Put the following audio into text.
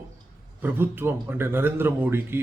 ప్రభుత్వం అంటే నరేంద్ర మోడీకి